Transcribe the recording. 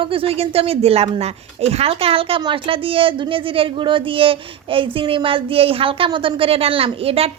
কিছুই কিন্তু আমি দিলাম না। এই হালকা হালকা মশলা দিয়ে, ধনে জিরের গুঁড়ো দিয়ে, এই চিংড়ি মাছ দিয়ে এই হালকা মতন করে রান্নলাম। এটা।